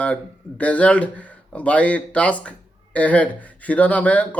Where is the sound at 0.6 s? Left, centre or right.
Left.